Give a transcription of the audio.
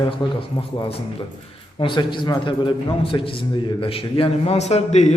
Ayaqla qalxmaq lazımdır. 18 mərtəbəli bina 18-də yerləşir. Yəni mansard deyil.